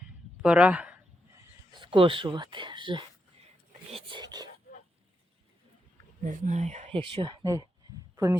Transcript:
Пора скошувати вже. Дивіться, які. Не знаю, якщо не помістити.